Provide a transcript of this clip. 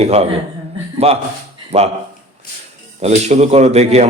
খাওয়াবে। বাহ বাহ, তাহলে শুরু করো দেখি।